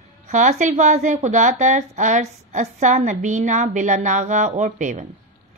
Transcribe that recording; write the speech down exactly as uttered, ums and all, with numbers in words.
ख़ास अल्फाज हैं खुदा तर्स, अर्स, अस्सा, नबीना, बिला नागा और पेवंद।